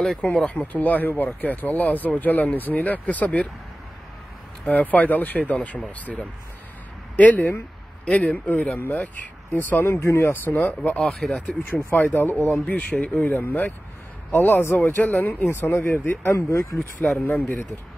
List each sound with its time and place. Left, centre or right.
0.0 s speech: centre
4.6 s speech: left
11.0 s speech: centre
11.6 s speech: left
16.3 s speech: left
17.2 s speech: left